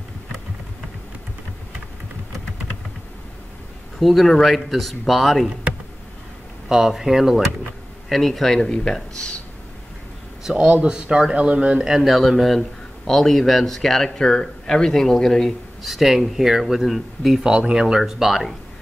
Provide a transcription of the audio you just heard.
Who's going to write this body of handling any kind of events? So all the start element, end element, all the events, character, everything will going to be staying here within default handler's body.